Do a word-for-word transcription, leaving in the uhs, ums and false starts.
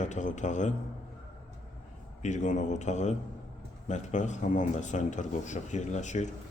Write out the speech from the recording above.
Yataq otağı, bir qonaq otağı, mətbəx, hamam və sanitar qovşaq yerləşir.